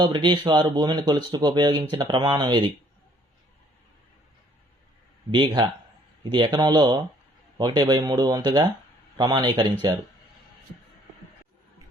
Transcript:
British వారు భూమిని కొలుచుటకు ఉపయోగించిన ప్రమాణం ఏది? బీఘా. ఇది ఎకరంలో 1/3 వంతుగా ప్రమాణీకరించారు.